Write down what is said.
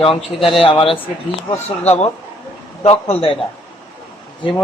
অংশীদারে আমার আজকে 20 বছর যাবৎ দখল দেয় না।